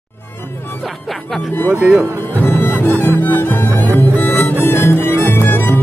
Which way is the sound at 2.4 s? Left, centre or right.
Left.